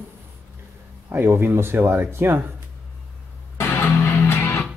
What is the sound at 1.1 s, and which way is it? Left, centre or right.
Speech, right.